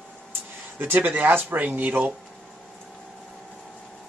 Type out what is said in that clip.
The tip of the aspirating needle.